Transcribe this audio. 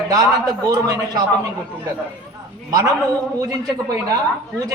దానంత ఘోరమైన శాపం ఇంకొకటి ఉండదు. మనము పూజించకపోయినా పూజ.